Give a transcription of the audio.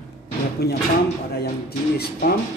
Dia punya pump, ada yang jenis pump.